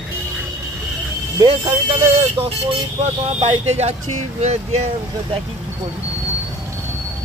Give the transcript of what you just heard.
বেশ, আমি তাহলে 10-15 মিনিট পর তোমার বাড়িতে যাচ্ছি, দিয়ে দেখি কী করি।